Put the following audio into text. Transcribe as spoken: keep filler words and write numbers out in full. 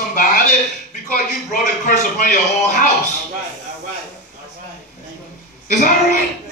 Somebody because you brought a curse upon your own house. All right, all right, all right. Thank you, Jesus. Is that right?